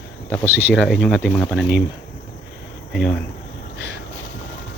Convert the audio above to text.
Tapos sisirain yung ating mga pananim. Ayun.